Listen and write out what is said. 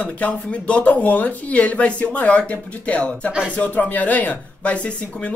Que é um filme do Tom Holland e ele vai ser o maior tempo de tela. Se aparecer outro Homem-Aranha, vai ser 5 minutos.